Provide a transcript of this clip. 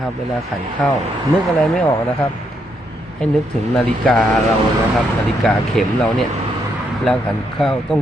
ครับเวลาขันเข้านึกอะไรไม่ออกนะครับ ให้นึกถึงนาฬิกาเรานะครับ นาฬิกาเข็มเราเนี่ย เวลาขันเข้าต้อง